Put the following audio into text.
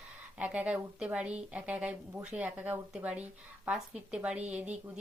একা একাই উঠতে পারি, একা একাই বসে একা একা উঠতে পারি, পাশ ফিরতে পারি, এদিক ওদিক।